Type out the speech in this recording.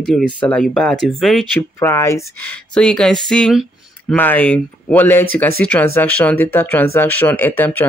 Reseller. You buy at a very cheap price. So you can see my wallet, you can see transaction, data transaction, airtime transaction.